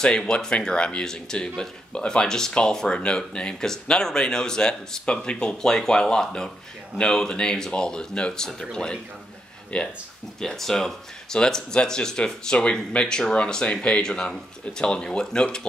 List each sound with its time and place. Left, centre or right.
0.0 s speech: centre
10.4 s speech: centre